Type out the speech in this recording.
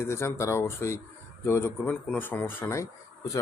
নিতে চান তারা অবশ্যই যোগাযোগ করবেন, কোনো সমস্যা নাই। খুচরা।